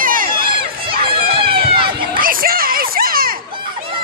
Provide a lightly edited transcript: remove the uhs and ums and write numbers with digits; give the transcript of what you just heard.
Еще, еще!